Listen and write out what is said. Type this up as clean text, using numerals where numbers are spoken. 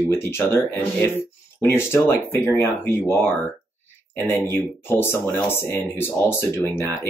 with each other. And when you're still like figuring out who you are, and then you pull someone else in who's also doing that,